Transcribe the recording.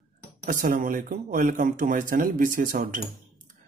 আসসালামু আলাইকুম, welcome to my channel BCS Outdream.